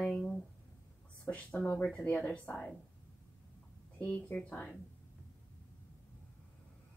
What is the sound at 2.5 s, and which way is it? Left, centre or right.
Speech, left.